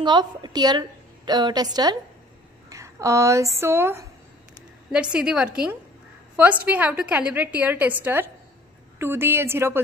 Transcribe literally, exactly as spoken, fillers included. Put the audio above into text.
Of tear uh, tester. Uh, so let's see the working. First we have to calibrate tear tester to the zero position.